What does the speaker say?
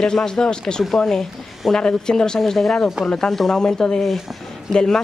3+2, que supone una reducción de los años de grado, por lo tanto un aumento del